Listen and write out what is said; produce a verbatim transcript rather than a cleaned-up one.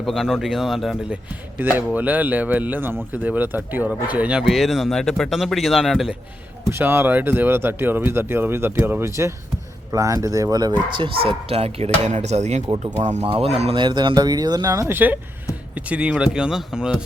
ഇപ്പോൾ കണ്ടുകൊണ്ടിരിക്കുന്നത് നല്ല കണ്ടില്ലേ, ഇതേപോലെ ലെവലിൽ നമുക്ക് ഇതേപോലെ തട്ടി ഉറപ്പിച്ച് കഴിഞ്ഞാൽ വേര് നന്നായിട്ട് പെട്ടെന്ന് പിടിക്കുന്നതാണ്. കണ്ടില്ലേ, ഉഷാറായിട്ട് ഇതേപോലെ തട്ടി ഉറപ്പിച്ച് തട്ടി ഉറപ്പിച്ച് തട്ടി ഉറപ്പിച്ച് പ്ലാന്റ് ഇതേപോലെ വെച്ച് സെറ്റാക്കി എടുക്കാനായിട്ട് സാധിക്കും. കോട്ടുകോണം മാവ് നമ്മൾ നേരത്തെ കണ്ട വീഡിയോ തന്നെയാണ്. പക്ഷേ ഇച്ചിരിയും കൂടെയൊക്കെ ഒന്ന് നമ്മൾ.